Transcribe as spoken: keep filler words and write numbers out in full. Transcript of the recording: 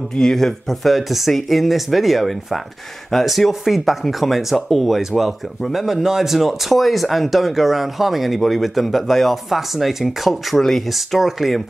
You have preferred to see in this video, in fact. Uh, so your feedback and comments are always welcome. Remember, knives are not toys and don't go around harming anybody with them, but they are fascinating culturally, historically important.